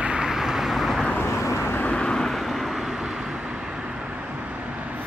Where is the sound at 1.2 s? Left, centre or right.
Left.